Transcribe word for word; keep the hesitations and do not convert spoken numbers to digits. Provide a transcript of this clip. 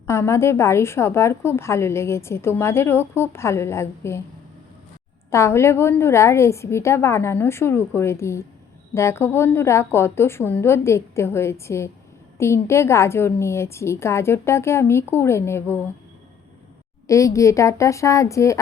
আমাদের বাড়ির সবার খুব ভালো লেগেছে, তোমাদেরও খুব ভালো লাগবে। তাহলে বন্ধুরা, রেসিপিটা বানানো শুরু করে দিই। দেখো বন্ধুরা, কত সুন্দর দেখতে হয়েছে। তিনটে গাজর নিয়েছি, গাজরটাকে আমি কুড়ে নেব। এই গ্রেটারটার সাহায্যে।